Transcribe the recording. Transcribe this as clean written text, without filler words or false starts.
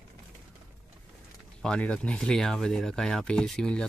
पानी रखने के लिए यहाँ पे दे रखा है। यहाँ पे एसी मिल जाता।